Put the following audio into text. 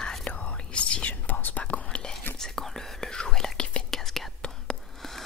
Alors ici, je ne pense pas qu'on l'ait. C'est quand le jouet là qui fait une cascade tombe.